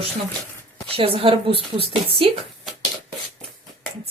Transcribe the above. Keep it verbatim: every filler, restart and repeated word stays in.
Зараз гарбуз пустить сік.